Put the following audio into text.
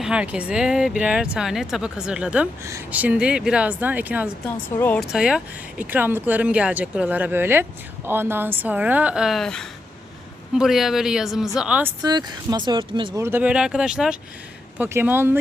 Herkese birer tane tabak hazırladım. Şimdi birazdan Ekin aldıktan sonra ortaya ikramlıklarım gelecek buralara böyle. Ondan sonra buraya böyle yazımızı astık. Masa örtümüz burada böyle arkadaşlar. Pokemon'lu.